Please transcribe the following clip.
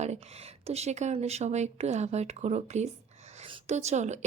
পারে। তো সে কারণে সবাই একটু অ্যাভয়েড করো প্লিজ। তো চলো।